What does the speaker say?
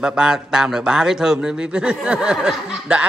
Ba tam là ba cái thơm đấy mới đã.